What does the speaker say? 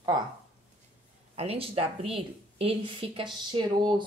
Ó, além de dar brilho, ele fica cheiroso.